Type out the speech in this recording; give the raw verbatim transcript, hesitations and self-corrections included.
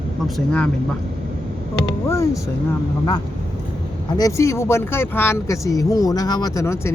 ความสวยงามเห็นปะ โอ้ยสวยงามนะครับนะ อัน FC ผู้เบิ่นเคยผ่านกะสีหู้นะครับ ว่าถนนเส้น